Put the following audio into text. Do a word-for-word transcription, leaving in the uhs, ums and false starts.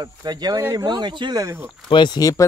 Se lleva el limón en Chile, dijo. Pues sí, pero...